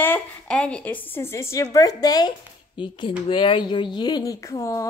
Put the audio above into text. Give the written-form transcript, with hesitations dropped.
And since it's your birthday, you can wear your unicorn.